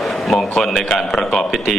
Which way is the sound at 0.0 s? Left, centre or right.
Centre.